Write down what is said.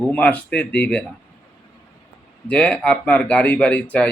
ঘুম আসতে দিবে না। যে আপনার গাড়ি বাড়ি চাই।